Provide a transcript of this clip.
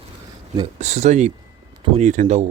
네, 수선이 돈이 된다고.